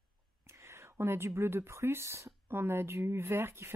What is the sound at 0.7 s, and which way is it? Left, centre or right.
Speech, right.